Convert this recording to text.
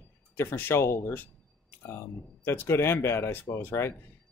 Different shell holders. That's good and bad, I suppose, right?